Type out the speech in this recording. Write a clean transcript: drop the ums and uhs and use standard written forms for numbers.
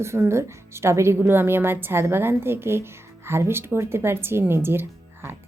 সুন্দর স্ট্রবেরিগুলো আমি আমার ছাদ বাগান থেকে হারভেস্ট করতে পারছি নিজের হাতে।